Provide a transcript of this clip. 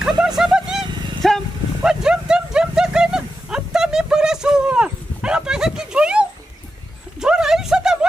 ખબર છે બધી? સમ. પણ જેમ તેમ જેમ તેમ કહીને હપ્તા મી ભરે છું. અને પાછા કી જોયું, જોર આવ્યું છે.